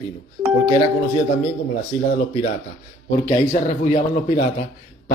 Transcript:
Porque era conocida también como la isla de los piratas, porque ahí se refugiaban los piratas.